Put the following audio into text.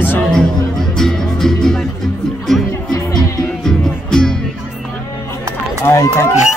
All right, thank you.